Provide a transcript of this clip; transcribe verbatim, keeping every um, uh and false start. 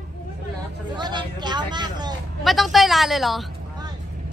ไม่ต้องเต้ยลาเลยเหรอ?